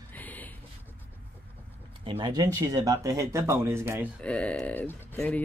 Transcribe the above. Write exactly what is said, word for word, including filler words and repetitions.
Imagine she's about to hit the bonus, guys. Uh, thirty.